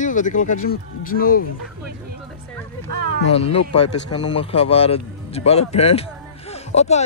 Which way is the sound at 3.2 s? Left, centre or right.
Centre.